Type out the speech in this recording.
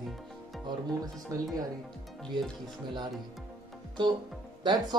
और मुंह में से स्मेल भी आ रही है, बियर की स्मेल आ रही है। तो दैट्स।